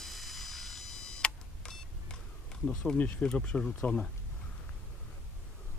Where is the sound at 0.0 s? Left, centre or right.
Centre.